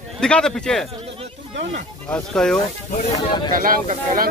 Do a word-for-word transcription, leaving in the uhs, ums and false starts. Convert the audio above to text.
दिखा दे पीछे। बस का यो।